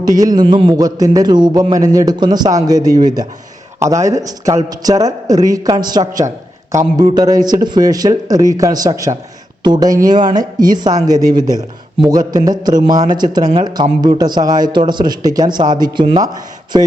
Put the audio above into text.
യിൽ നിന്നും മുഖത്തിൻ്റെ രൂപം മെനഞ്ഞെടുക്കുന്ന സാങ്കേതികവിദ്യ, അതായത് sculptural reconstruction, computerised facial reconstruction തുടങ്ങിയവയാണ് ഈ സാങ്കേതിക വിദ്യകൾ. മുഖത്തിൻ്റെ ത്രിമാന ചിത്രങ്ങൾ കമ്പ്യൂട്ടർ സഹായത്തോടെ സൃഷ്ടിക്കാൻ സാധിക്കുന്ന.